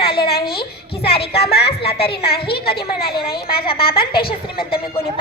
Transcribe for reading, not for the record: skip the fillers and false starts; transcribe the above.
म्हणाले नाही. खिसा रिकामा असला तरी नाही कधी म्हणाले नाही. माझ्या बाबांपेक्षा श्रीमंत मी कोणी.